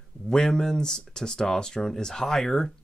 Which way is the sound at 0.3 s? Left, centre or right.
Centre.